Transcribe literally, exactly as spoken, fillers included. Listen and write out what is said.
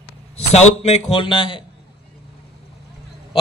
South में खोलना है।